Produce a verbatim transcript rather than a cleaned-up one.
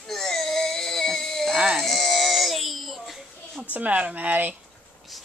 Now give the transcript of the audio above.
It's fun. What's the matter, Maddie?